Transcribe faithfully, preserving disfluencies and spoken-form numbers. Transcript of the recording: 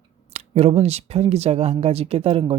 여러분, 시편 기자가 한 가지 깨달은